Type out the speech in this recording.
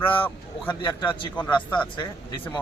আমরা ওখান দিয়ে একটা চিকন রাস্তা আছে, ডিসি।